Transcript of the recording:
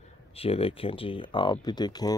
ये देखें जी, आप भी देखें।